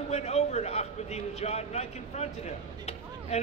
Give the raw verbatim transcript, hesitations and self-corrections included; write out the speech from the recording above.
Went over to Ahmadinejad and I confronted him. And